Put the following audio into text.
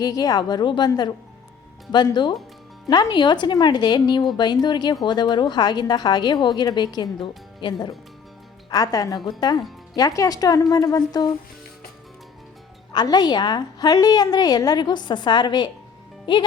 ಅವರೂ ಬಂದರು. ಬಂದು, ನಾನು ಯೋಚನೆ ಮಾಡಿದೆ, ನೀವು ಬೈಂದೂರಿಗೆ ಹೋದವರು ಹಾಗಿಂದ ಹಾಗೇ ಹೋಗಿರಬೇಕೆಂದು ಎಂದರು. ಆತ ನಗುತ್ತಾ, ಯಾಕೆ ಅಷ್ಟು ಅನುಮಾನ ಬಂತು? ಅಲ್ಲಯ್ಯ, ಹಳ್ಳಿ ಅಂದರೆ ಎಲ್ಲರಿಗೂ ಸಸಾರವೇ. ಈಗ.